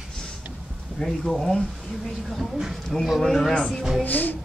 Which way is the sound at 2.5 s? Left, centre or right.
Centre.